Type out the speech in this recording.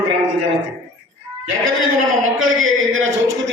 ಗ್ರಾಮದ ಜನತೆ. ಯಾಕಂದ್ರೆ ಇದು ನಮ್ಮ ಮಕ್ಕಳಿಗೆ ಇಂದಿನ ಸಂಸ್ಕೃತಿ.